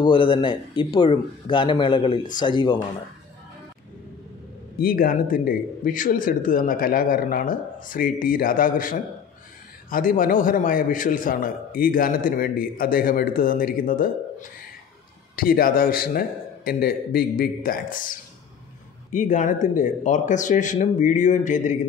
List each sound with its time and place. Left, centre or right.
0.0 s speech: centre
4.7 s a man's voice: left
19.1 s speech: left